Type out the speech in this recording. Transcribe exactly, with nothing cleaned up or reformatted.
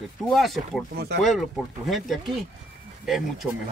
Que tú haces por tu pueblo, por tu gente aquí, es mucho mejor.